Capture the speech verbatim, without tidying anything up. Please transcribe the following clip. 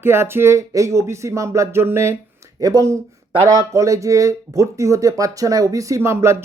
আছে এই ওবিসি মামলার জন্যে এবং তারা কলেজে ভর্তি হতে পারছে না ওবিসি মামলার।